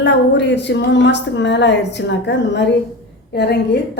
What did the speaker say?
நல்லா ஊறிடுச்சு, 3 மாதத்துக்கு மேலே ஆயிடுச்சுனாக்கா இந்த மாதிரி இறங்கி.